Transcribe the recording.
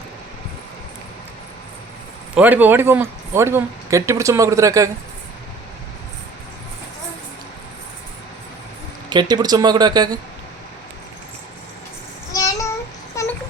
ஓடிப்போ ஓடிப்போம்மா ஓடிப்போம்மா. கெட்டி பிடிச்ச உம்மா கொடுத்துரு அக்காக்கு. கெட்டி பிடிச்ச உம்மா கூட அக்காக்கு. எனக்கு.